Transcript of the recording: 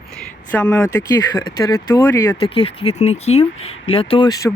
Саме отаких територій, отаких квітників для того, щоб